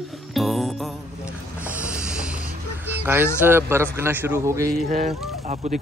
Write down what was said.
Oh, oh. Guys, बर्फ़ गिरना शुरू हो गई है, आपको दिख।